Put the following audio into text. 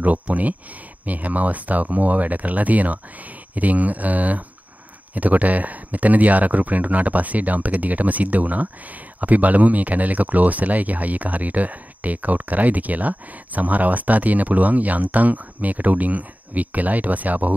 Drop වුණේ. මේ හැම අවස්ථාවකම ඔවා වැඩ කරලා තියෙනවා. ඉතින් එතකොට මෙතනදී ආර් අකුරු ප්‍රින්ට් වුණාට පස්සේ ඩම්ප් එක දිගටම සිද්ධ වුණා. අපි බලමු මේ කැන්ඩල් එක ක්ලෝස් වෙලා ඒකේ හයි එක හරියට ටේක් අවුට් කරයිද කියලා. සමහර අවස්ථා තියෙන්න පුළුවන් යන්තම් මේකට උඩින් වික් වෙලා ඊට පස්සේ ආපහු.